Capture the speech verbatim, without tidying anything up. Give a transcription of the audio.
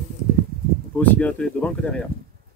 On peut aussi bien l'atteler devant que derrière.